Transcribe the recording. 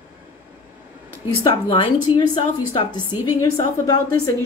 You stop lying to yourself. You stop deceiving yourself about this, and you